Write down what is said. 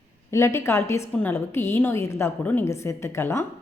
இல்லாட்டி 1/4 டீஸ்பூன் அளவுக்கு ஈனோ இருந்தால் கூட நீங்கள் சேர்த்துக்கலாம்.